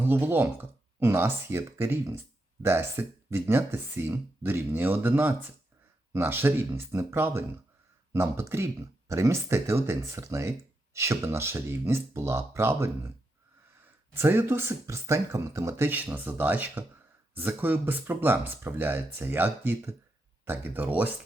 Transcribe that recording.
Головоломка. У нас є така рівність. 10 відняти 7 дорівнює 11. Наша рівність неправильна. Нам потрібно перемістити один сірник, щоб наша рівність була правильною. Це є досить простенька математична задачка, з якою без проблем справляються як діти, так і дорослі.